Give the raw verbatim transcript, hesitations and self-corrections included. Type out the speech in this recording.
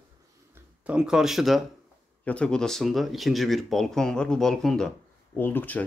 Tam karşıda yatak odasında ikinci bir balkon var. Bu balkon da oldukça